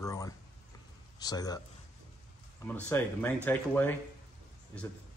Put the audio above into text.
Growing. Say that. I'm going to say the main takeaway is that